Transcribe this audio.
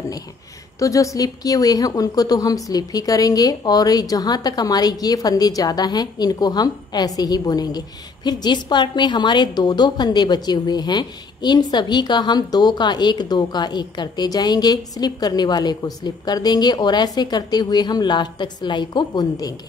हैं। तो जो स्लिप किए हुए हैं उनको तो हम स्लिप ही करेंगे और जहाँ तक हमारे ये फंदे ज़्यादा हैं इनको हम ऐसे ही बुनेंगे। फिर जिस पार्ट में हमारे दो दो फंदे बचे हुए हैं इन सभी का हम 2 का 1 2 का 1 करते जाएंगे, स्लिप करने वाले को स्लिप कर देंगे और ऐसे करते हुए हम लास्ट तक सिलाई को बुन देंगे।